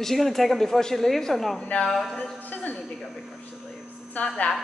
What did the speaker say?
Is she going to take them before she leaves or no? No, she doesn't need to go before she leaves. It's not that.